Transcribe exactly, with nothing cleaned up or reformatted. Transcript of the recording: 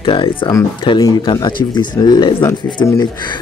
Guys, I'm telling you, you can achieve this in less than fifty minutes.